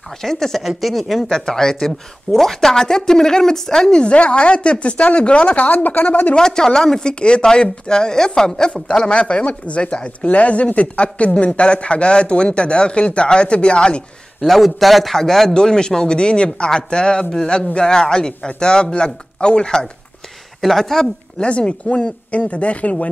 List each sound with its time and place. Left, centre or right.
0.2 s a woman's voice: centre
0.6 s a man's voice: centre
1.3 s a woman's voice: centre
4.0 s speech: left
5.7 s speech: left
6.3 s a woman's voice: centre
14.4 s a man's voice: centre; by 19.9 s left
20.6 s a woman's voice: centre
21.4 s speech: left